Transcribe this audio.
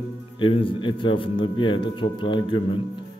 Evinizin etrafında bir yerde toprağa gömün.